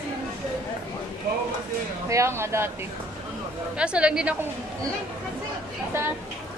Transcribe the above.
Kaya nga dati. Kaso lang din ako. Sa.